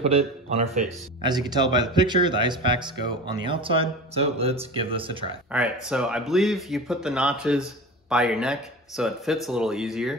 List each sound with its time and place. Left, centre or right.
0.0 s speech: centre
5.5 s speech: centre